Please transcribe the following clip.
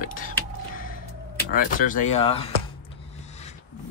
All right, so there's a